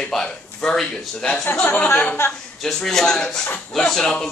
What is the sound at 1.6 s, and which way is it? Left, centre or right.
Speech, left.